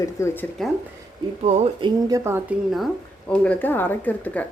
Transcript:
எடுத்து வச்சுருக்கேன். இப்போது இங்கே பார்த்தீங்கன்னா உங்களுக்கு அரைக்கிறதுக்கு.